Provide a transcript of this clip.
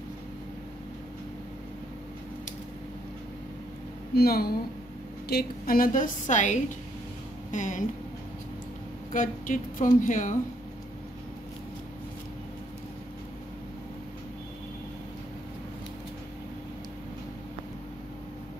Now take another side and cut it from here.